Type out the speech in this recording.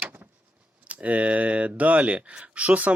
Далі, що саме.